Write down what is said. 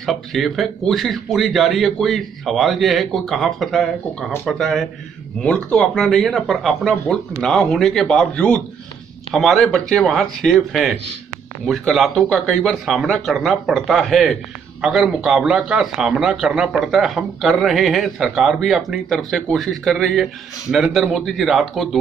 सब सेफ है, कोशिश पूरी जारी है। कोई सवाल ये है कोई कहाँ फंसा है, कोई कहाँ फंसा है। मुल्क तो अपना नहीं है ना, पर अपना मुल्क ना होने के बावजूद हमारे बच्चे वहाँ सेफ हैं। मुश्किलातों का कई बार सामना करना पड़ता है, अगर मुकाबला का सामना करना पड़ता है, हम कर रहे हैं। सरकार भी अपनी तरफ से कोशिश कर रही है। नरेंद्र मोदी जी रात को 2